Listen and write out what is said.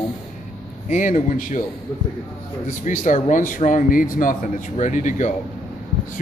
And a windshield. This V-Star runs strong, needs nothing. It's ready to go.